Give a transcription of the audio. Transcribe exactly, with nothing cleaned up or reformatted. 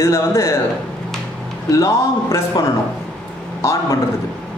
இதில் வந்து long press பண்ணணும் ஆன் பண்ணுறதுக்கு.